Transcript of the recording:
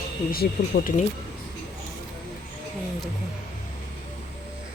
বেশি ফুল ফোটেনি। দেখো।